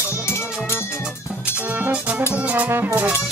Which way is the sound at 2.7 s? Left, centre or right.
Right.